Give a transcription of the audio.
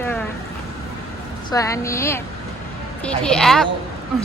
ส่วนอันนี้ PT App.